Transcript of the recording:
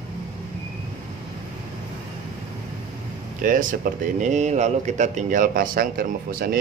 Oke, seperti ini. Lalu kita tinggal pasang thermofuse ini.